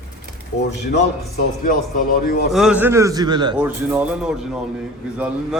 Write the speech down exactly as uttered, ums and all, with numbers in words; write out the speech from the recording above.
Orijinal kısaslı hastaları varsa. Özün özü belə. Orijinalın orijinalini, güzelinden.